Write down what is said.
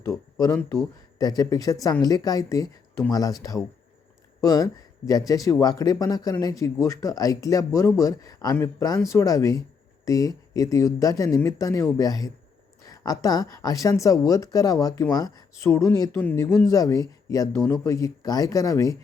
परंतु त्याच्यापेक्षा चांगले काय ते तुम्हालाच ठाऊक. पण ज्याच्याशी वाकडेपणा करण्याची गोष्ट ऐकल्याबरोबर आम्ही प्राण सोडावे ते येथे युद्धाच्या निमित्ताने उभे आहेत. आता अशांचा वध करावा किंवा सोडून येथून निघून जावे या दोनपैकी काय करावे?